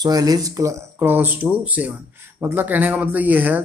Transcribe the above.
Soil is close to 7। मतलब कहने का मतलब ये है।